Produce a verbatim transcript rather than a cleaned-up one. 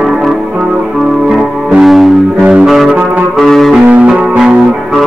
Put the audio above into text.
(no speech)